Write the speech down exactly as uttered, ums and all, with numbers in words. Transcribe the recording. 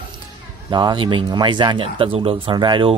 Đó thì mình may ra nhận tận dụng được phần radio.